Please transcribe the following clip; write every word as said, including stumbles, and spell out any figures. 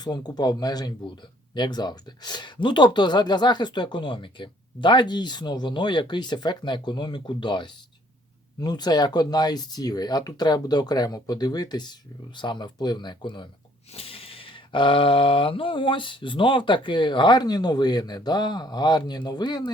Словом, купа обмежень буде, як завжди. Ну, тобто, для захисту економіки. Да, дійсно, воно якийсь ефект на економіку дасть. Ну, це як одна із цілей. А тут треба буде окремо подивитись саме вплив на економіку. Е, ну, ось, знов таки, гарні новини. Да? Гарні новини.